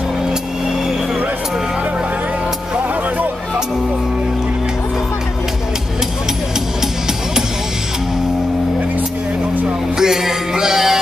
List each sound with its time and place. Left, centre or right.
9.9 s music: centre